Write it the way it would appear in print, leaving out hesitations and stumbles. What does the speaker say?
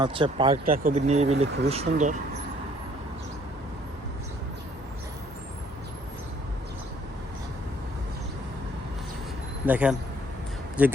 হচ্ছে পার্কটা খুবই নিরিবিলি, খুবই সুন্দর। দেখেন যে।